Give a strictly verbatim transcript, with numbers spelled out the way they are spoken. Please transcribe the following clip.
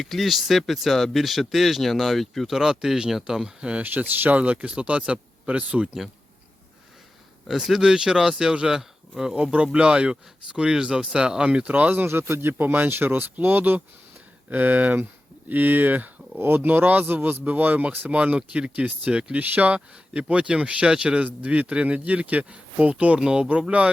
Кліщ сипеться більше тижня, навіть півтора тижня, там ще щавлева кислота ця присутня. Слідуючий раз я вже обробляю, скоріш за все, амітразом, вже тоді поменше розплоду. І одноразово збиваю максимальну кількість кліща, і потім ще через дві-три недільки повторно обробляю.